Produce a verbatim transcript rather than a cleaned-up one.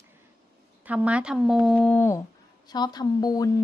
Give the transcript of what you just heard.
ธรรมะธรรมโม ชอบทำบุญ